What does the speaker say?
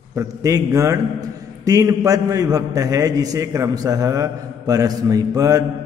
प्रत्येक गण 3 पद में विभक्त है, जिसे क्रमशः परस्मै पद,